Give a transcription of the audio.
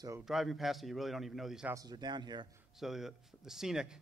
So driving past it, you really don't even know these houses are down here. So the scenic